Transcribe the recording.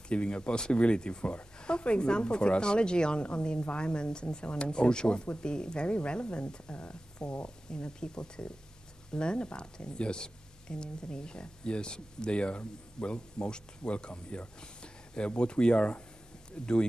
Giving a possibility for. Well, for example, for us. Technology on the environment and so on and so forth would be very relevant for people to learn about in Indonesia. Yes, they are, well, most welcome here. What we are doing.